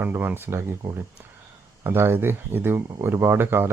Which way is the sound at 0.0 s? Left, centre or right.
Right.